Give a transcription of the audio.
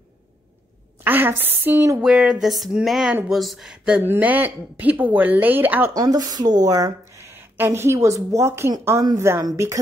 I have seen where this man was, people were laid out on the floor and he was walking on them because